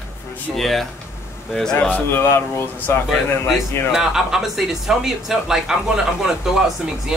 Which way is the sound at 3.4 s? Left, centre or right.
Centre.